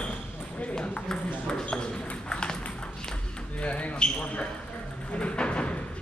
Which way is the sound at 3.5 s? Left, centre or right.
Left.